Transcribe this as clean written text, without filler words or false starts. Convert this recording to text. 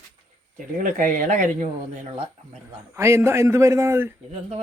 ചെടികൾ ഇല കരിഞ്ഞു പോകുന്നതിനുള്ള മരുന്നാണ്. എന്ത് മരുന്നാണത്? ഇതെന്ത്?